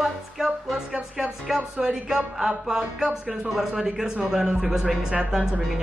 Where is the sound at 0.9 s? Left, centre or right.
Centre.